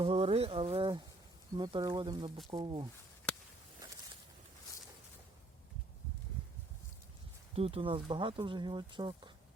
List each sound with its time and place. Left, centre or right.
0.0 s speech: right
7.5 s speech: right